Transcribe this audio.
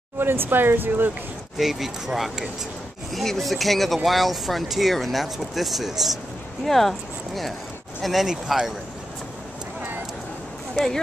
What inspires you, Luke? Davy Crockett. He was the king of the wild frontier, and that's what this is. Yeah. Yeah. And any pirate. Yeah, you're